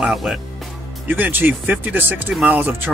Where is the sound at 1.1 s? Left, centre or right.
Right.